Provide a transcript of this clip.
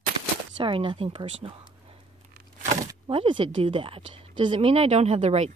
Sorry, nothing personal. Why does it do that? Does it mean I don't have the right